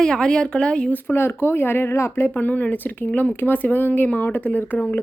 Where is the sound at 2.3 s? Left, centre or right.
Left.